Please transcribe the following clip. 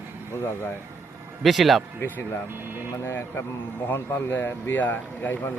বোঝা যায়। বেশি লাভ। বেশি লাভ, মানে একটা মোহন পারলে বিয়া গাই পারলে।